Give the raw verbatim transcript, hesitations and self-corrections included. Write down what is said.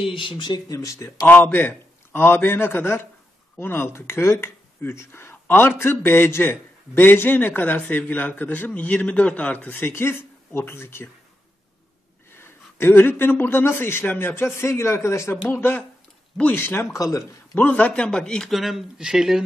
Şimşek demişti. A B. A B ne kadar? on altı kök üç. Artı B C. B C ne kadar sevgili arkadaşım? yirmi dört artı sekiz, otuz iki. E öğretmenim burada nasıl işlem yapacağız? Sevgili arkadaşlar burada bu işlem kalır. Bunu zaten bak ilk dönem şeylerin